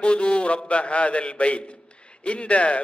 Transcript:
ரப்ப ஹாதல் பைத், இந்த